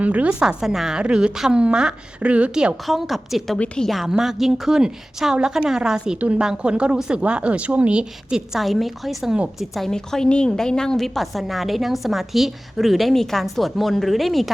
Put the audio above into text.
หรือศาสนาหรือธรรมะ หรือเกี่ยวข้องกับจิตวิทยามากยิ่งขึ้น ชาวลัคนาราศีตุลบางคนก็รู้สึกว่าช่วงนี้จิตใจไม่ค่อยสงบ จิตใจไม่ค่อยนิ่ง ได้นั่งวิปัสสนาได้นั่งสมาธิ หรือได้มีการสวดมนต์หรือได้มี